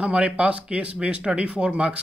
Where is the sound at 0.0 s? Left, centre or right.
Right.